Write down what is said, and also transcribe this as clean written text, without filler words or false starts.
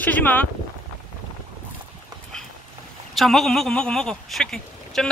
치지 마. 자, 먹어, 먹어, 먹어, 먹어. 새끼.